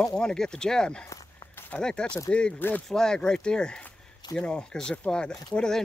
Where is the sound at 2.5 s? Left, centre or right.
Left.